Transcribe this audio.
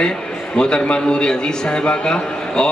मोहतरमा नूर अजीज़ साहिबा का। और।